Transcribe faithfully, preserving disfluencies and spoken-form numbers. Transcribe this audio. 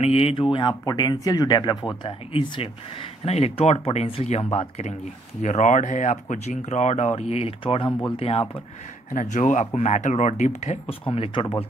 ये जो यहाँ पोटेंशियल जो डेवलप होता है इससे, है ना, इलेक्ट्रोड पोटेंशियल की हम बात करेंगे। ये रॉड है आपको जिंक रॉड और ये इलेक्ट्रोड हम बोलते हैं यहाँ पर, है ना, जो आपको metal rod dipped है उसको हम इलेक्ट्रोड बोलते हैं।